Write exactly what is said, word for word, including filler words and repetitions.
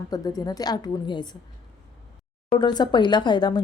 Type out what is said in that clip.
पद्धतीनं ते आटवून घ्यायचं. पावडरचा पहिला फायदा म्हणजे.